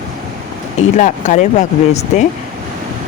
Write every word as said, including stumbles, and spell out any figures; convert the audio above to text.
ఇలా కరివేపాకు వేస్తే.